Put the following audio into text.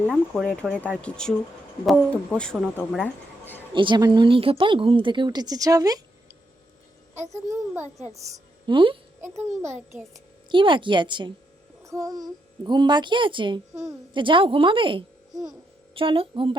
করে ঠরে তার কিছু বক্তব্য শোনো তোমরা। এই যে আমার ননী গোপাল ঘুম থেকে উঠেছে সবে। এখনো বাকি আছে। হুম? এখন বাকি আছে। কি বাকি আছে? ঘুম। ঘুম বাকি আছে? হুম। তো যাও ঘুমাবে। হুম। চলো ঘুম।